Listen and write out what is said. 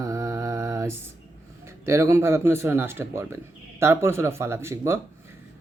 তো এরকমভাবে আপনার সূরা নাসটা পড়বেন। তারপর সূরা ফালাক শিখব।